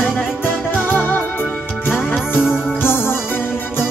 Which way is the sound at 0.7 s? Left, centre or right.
Left.